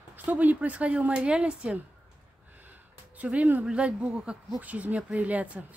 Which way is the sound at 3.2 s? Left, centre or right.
Right.